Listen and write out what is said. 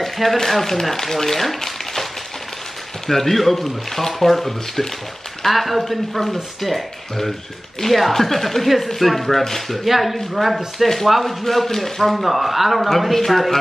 Kevin opened that for you. Now, do you open the top part or the stick part? I open from the stick. That is too. Yeah, because it's like, so you can grab the stick. Yeah, you can grab the stick. Why would you open it from the, I don't know anybody.